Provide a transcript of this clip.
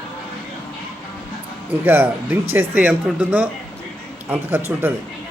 ఇంకా డ్రింక్ చేస్తే ఎంత ఉంటుందో అంత ఖర్చు ఉంటుంది.